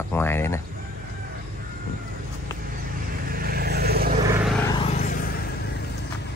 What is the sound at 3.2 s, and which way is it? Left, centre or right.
Vehicle, right.